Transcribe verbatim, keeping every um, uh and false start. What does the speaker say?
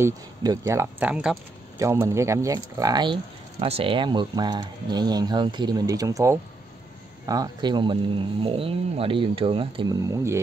Được giả lập tám cấp cho mình cái cảm giác lái nó sẽ mượt mà, nhẹ nhàng hơn khi mình đi trong phố. Đó, khi mà mình muốn mà đi đường trường á, thì mình muốn về.